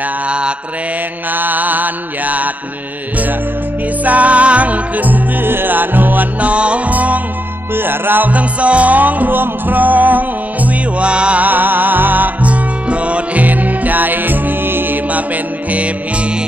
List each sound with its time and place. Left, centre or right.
1.3 s mantra: right
4.0 s music: right
6.5 s music: right
7.7 s music: right
8.3 s music: right
11.4 s music: right